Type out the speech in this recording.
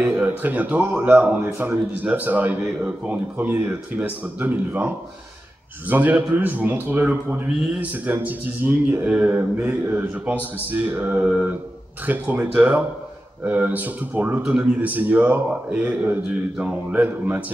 Très bientôt. Là, on est fin 2019, ça va arriver courant du premier trimestre 2020. Je vous en dirai plus, je vous montrerai le produit. C'était un petit teasing, mais je pense que c'est très prometteur, surtout pour l'autonomie des seniors et dans l'aide au maintien.